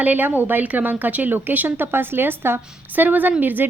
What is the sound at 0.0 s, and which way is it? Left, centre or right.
Speech, right.